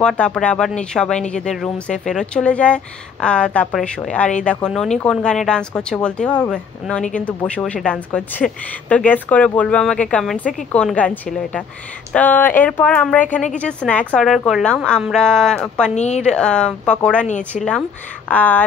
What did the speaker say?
তারপরে আবার সবাই নিজেদের রুমসে ফেরত চলে যায়, তারপরে শোয়। আর এই দেখো ননি কোন গানে ডান্স করছে বলতে পারবে? ননি কিন্তু বসে বসে ডান্স করছে। তো গেস করে বলবে আমাকে কমেন্টসে কি কোন গান ছিল এটা। তো এরপর আমরা এখানে কিছু স্ন্যাক্স অর্ডার করলাম। আমরা পনির পকোড়া নিয়েছিলাম আর।